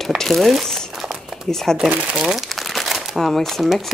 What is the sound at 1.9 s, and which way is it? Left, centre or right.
Speech, right.